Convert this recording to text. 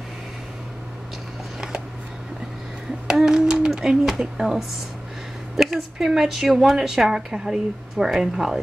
Anything else? This is pretty much your walnut shower caddy for in college.